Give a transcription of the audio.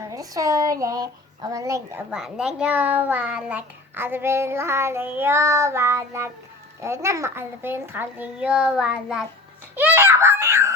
Şöyle yuvarlak yuvarlak yuvarlak. Arabanın hali yuvarlak. Gördün mü arabanın hali yuvarlak. Ya yapamıyorum.